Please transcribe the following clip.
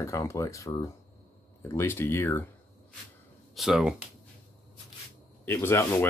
Complex for at least a year. So it was out in the